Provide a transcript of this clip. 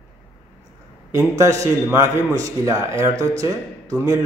ইনতা শিল মাফি মুশকিলা, এর অর্থ হচ্ছে তুমি।